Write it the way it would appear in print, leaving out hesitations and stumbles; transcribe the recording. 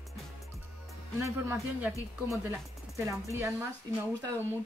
Una información y aquí como te la amplían más y me ha gustado mucho.